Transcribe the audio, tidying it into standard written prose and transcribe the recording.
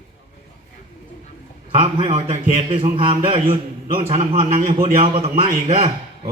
ครับให้ออกจากเขตไปสงครามเด้ออยู่โรงฉันน้ำฮ้อนนั่งอย่างผู้เดียวก็ต้องมาอีกเด้อ